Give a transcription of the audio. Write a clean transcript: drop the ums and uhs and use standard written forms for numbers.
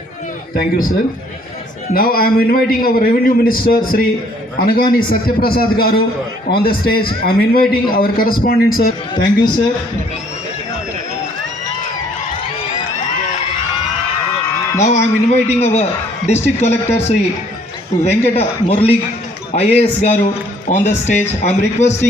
Thank you, sir. Now I am inviting our Revenue Minister Sri Anagani Satyaprasad Garu on the stage. I am inviting our correspondent, sir. Thank you, sir. Now I am inviting our District Collector Sri Venkata Murali IAS Garu on the stage. I am requesting.